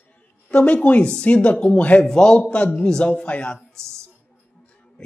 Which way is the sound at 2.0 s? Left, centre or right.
Centre.